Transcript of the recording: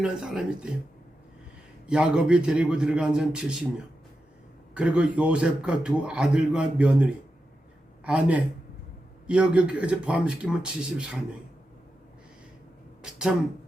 사람이 있대요. 야곱이 데리고 들어간 사람 70명. 그리고 요셉과 두 아들과 며느리, 아내, 여기까지 포함시키면 74명. 참.